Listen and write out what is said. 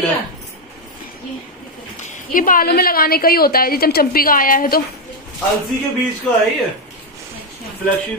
ये बालों में लगाने का ही होता है जी, जब चंपी का आया है तो। अलसी के बीज का है ये। अच्छा।